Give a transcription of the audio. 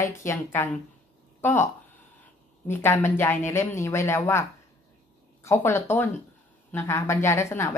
ล้เคียงกัน ก็ มีการบรรยายในเล่มนี้ไว้แล้วว่า เขาคนละต้น นะคะ บรรยายลักษณะ